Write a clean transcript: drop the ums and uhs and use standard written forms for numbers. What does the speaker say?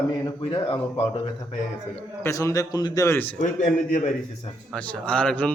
আমি এনে কইরা আমার পাউডার ব্যথা পেয়ে গেছে। পেছন দিয়ে কোন দিক দিয়ে বেরিয়েছে? ওই এমনি দিয়ে বেরিয়েছে স্যার। আচ্ছা, আর একজন?